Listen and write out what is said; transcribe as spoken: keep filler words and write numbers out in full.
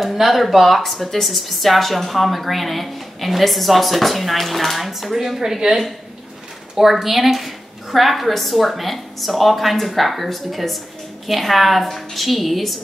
Another box, but this is pistachio and pomegranate, and this is also two ninety-nine, so we're doing pretty good. Organic cracker assortment, so all kinds of crackers because can't have cheese.